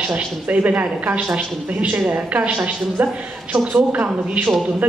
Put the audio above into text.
Karşılaştığımızda, ebelerle karşılaştığımızda, hemşirelerle karşılaştığımızda çok soğukkanlı bir iş olduğunu da.